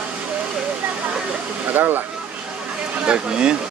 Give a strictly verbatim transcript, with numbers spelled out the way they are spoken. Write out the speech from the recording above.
Adang la. Adang hi.